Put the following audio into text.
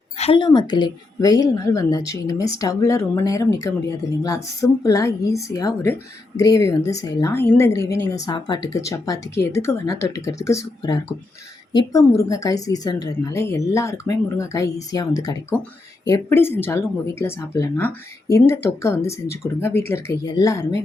Hello மக்களே, வெயில் நாள் வந்தாச்சு. இனிமேல் ஸ்டவ்வில் ரொம்ப நேரம் நிற்க முடியாது இல்லைங்களா? சிம்பிளாக ஈஸியாக ஒரு கிரேவி வந்து செய்யலாம். இந்த கிரேவி நீங்கள் சாப்பாட்டுக்கு, சப்பாத்திக்கு, எதுக்கு வேணால் தொட்டுக்கிறதுக்கு சூப்பராக இருக்கும். இப்போ முருங்கைக்காய் சீசன்றதுனால எல்லாருக்குமே முருங்கைக்காய் ஈஸியாக வந்து கிடைக்கும். எப்படி செஞ்சாலும் உங்கள் வீட்டில் சாப்பிட்லன்னா இந்த தொக்கை வந்து செஞ்சு கொடுங்க. வீட்டில் இருக்க எல்லாருமே.